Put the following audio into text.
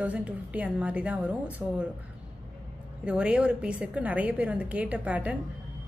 1250 அந்த மாதிரி தான் வரும். ஸோ இது ஒரே ஒரு பீஸுக்கு நிறைய பேர் வந்து கேட்ட பேட்டர்ன்.